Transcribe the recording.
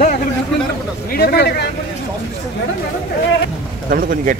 తమ్ముడు కొంచెం.